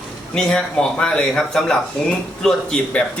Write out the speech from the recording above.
นี่ฮะเหมาะมากเลยครับสำหรับมุ้งลวดจีบแบบ